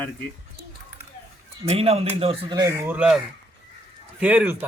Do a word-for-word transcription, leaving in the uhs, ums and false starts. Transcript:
இருக்குது. மெயினாக வந்து இந்த வருஷத்தில் எங்கள் ஊரில் தேர் இழுத்தாங்க.